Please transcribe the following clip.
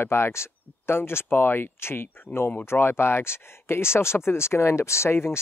Bags. Don't just buy cheap, normal dry bags. Get yourself something that's going to end up saving